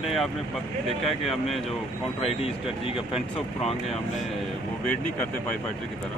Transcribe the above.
आपने देखा है कि हमने जो counter IED strategy का फेंस ऑफ प्रॉन्ग है, हमने वो वेट नहीं करते फायर फाइटर की तरह।